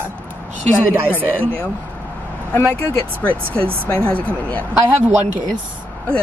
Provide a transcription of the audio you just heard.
She's the Dyson. I might go get Spritz because mine hasn't come in yet. I have one case. Okay.